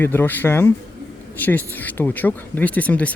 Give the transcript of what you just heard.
Від Рошен 6 штучок, 270.